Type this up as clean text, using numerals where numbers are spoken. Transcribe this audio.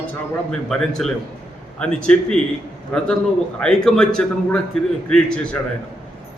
వచ్చినా కూడా మేము భరించలేము అని చెప్పి ప్రజల్లో ఒక ఐకమత్యతను కూడా క్రియేట్ చేశాడు ఆయన.